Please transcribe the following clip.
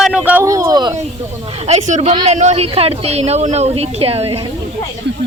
નું કહું, અય સુરભમને નો શીખાડતી, નવું નવું શીખ્યા હવે.